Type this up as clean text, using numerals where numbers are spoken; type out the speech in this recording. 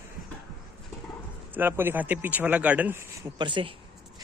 फिलहाल आपको दिखाते हैं पीछे वाला गार्डन ऊपर से।